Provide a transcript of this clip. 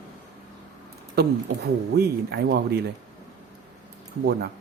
ตุ้มโอ้โห ice wall พอดีเลย ข้างบนเหรอ